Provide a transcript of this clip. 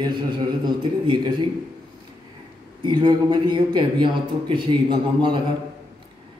Ser sacerdote, le dije que sí. Y luego me dijo que había otros que se iban a Málaga.